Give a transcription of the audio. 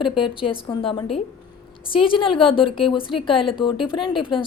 Prepare చేసుకుందామండి. సీజనల్గా దొరికే ఉసిరికాయలతో డిఫరెంట్ డిఫరెంట్.